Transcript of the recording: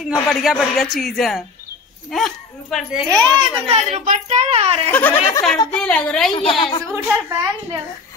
बढ़िया बढ़िया चीज है। ऊपर देख, दुपट्टा डाल रहे हैं। सर्दी लग रही है। स्वेटर पहन लो।